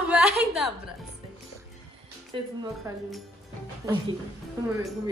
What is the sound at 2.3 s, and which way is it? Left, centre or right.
Speech, centre.